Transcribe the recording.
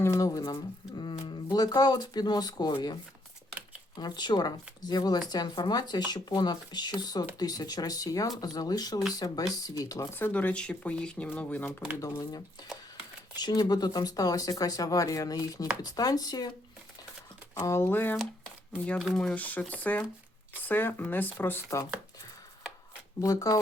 Новинам. Блекаут в Підмосков'ї. Вчора з'явилася ця інформація, що понад 600 тисяч росіян залишилися без світла. Це, до речі, по їхнім новинам повідомлення. Що нібито там сталася якась аварія на їхній підстанції, але я думаю, що це неспроста. Блекаут.